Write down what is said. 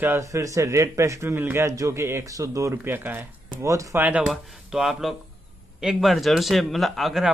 बाद फिर से रेड पेस्ट भी मिल गया जो कि 102 रुपया का है। बहुत फायदा हुआ। तो आप लोग एक बार जरूर से मतलब अगर।